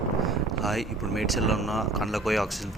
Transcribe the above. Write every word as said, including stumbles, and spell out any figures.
Hi, ఇప్పుడు మేడ్చల్లో ఉన్న Kandlakoya oxygen.